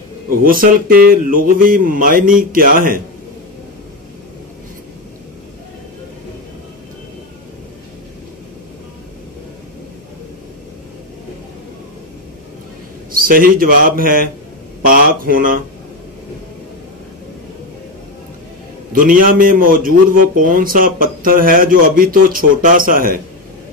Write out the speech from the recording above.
गुस्ल के लुग़वी मायनी क्या हैं? सही जवाब है पाक होना। दुनिया में मौजूद वो कौन सा पत्थर है जो अभी तो छोटा सा है?